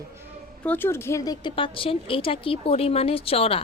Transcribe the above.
প্রচুর ঘের দেখতে পাচ্ছেন। এটা কি পরিমাণে চড়া।